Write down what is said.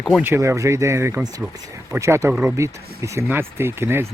Кончили, а вже йде реконструкція. Початок робіт 18-й, кінець.